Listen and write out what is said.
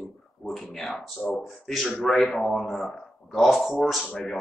looking out. So these are great on a golf course or maybe on